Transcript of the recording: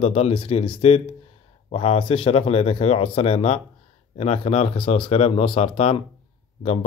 Dallis Real Estate. Waxaa si sharaf leh idinkaga codsanaynaa inaad kanaalka subscribe noo saartaan.